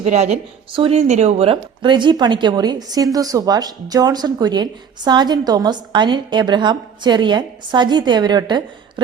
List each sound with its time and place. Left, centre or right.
0.0 s speech: right